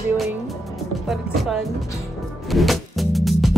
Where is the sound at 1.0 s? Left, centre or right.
Centre.